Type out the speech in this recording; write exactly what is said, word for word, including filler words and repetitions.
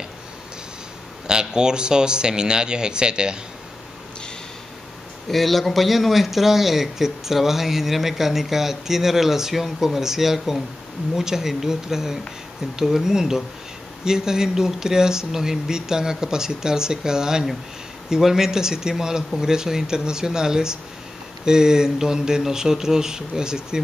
A cursos, seminarios, etcétera. Eh, la compañía nuestra, eh, que trabaja en ingeniería mecánica, tiene relación comercial con muchas industrias en, en todo el mundo, y estas industrias nos invitan a capacitarse cada año. Igualmente asistimos a los congresos internacionales, eh, en donde nosotros asistimos.